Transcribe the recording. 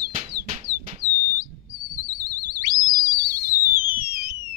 (no speech)